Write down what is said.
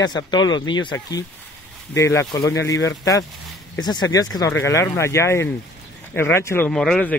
A todos los niños aquí de la Colonia Libertad. Esas sandías que nos regalaron allá en el Rancho Los Morales de